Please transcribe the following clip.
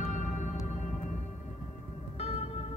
(no speech)